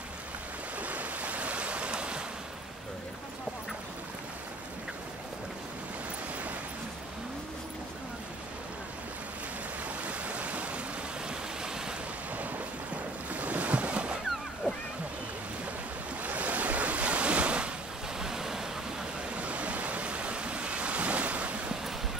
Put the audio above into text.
(no speech)